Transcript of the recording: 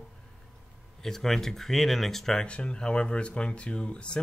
It's going to create an extraction. However, it's going to